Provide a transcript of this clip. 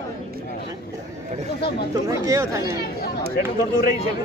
तुमने क्या होता है? थोड़ा दूर रही।